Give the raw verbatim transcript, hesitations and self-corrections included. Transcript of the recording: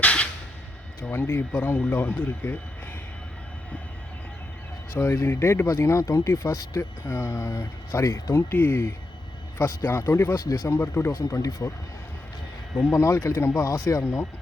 So வண்டி இப்போ தான் உள்ளே வந்திருக்கு. ஸோ இது டேட்டு பார்த்தீங்கன்னா twenty first sorry twenty first twenty first December two thousand twenty four. ரொம்ப நாள் கழித்து ரொம்ப ஆசையாக இருந்தோம்.